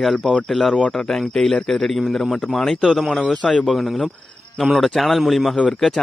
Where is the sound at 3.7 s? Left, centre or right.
Centre.